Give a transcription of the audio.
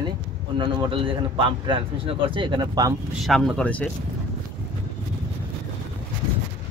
অন্যান্য মডেল যেখানে pump transmission করেছে, এখানে পাম্প সামনে করেছে।